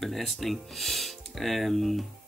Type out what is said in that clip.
Belastning.